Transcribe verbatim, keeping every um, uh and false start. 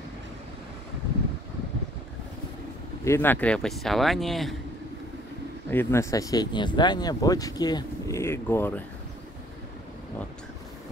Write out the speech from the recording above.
Видна крепость Алании, видны соседние здания, бочки и горы. Вот.